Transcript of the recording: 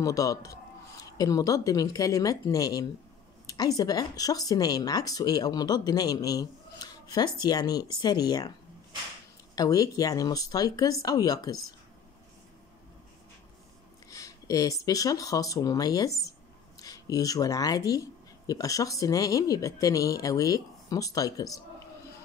المضاد. المضاد من كلمة نائم. عايزة بقى شخص نائم عكسه إيه، أو مضاد نائم إيه؟ Fast يعني سريع، awake يعني مستيقظ أو يقظ، special خاص ومميز، usual عادي. يبقى شخص نائم، يبقى التاني إيه؟ Awake مستيقظ.